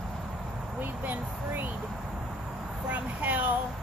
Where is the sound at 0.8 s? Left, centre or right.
Right.